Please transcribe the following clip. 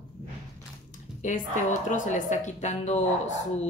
Este otro se le está quitando su